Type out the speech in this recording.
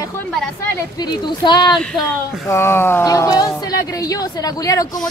Dejó embarazada el Espíritu Santo. Y el weón se la creyó, se la culiaron como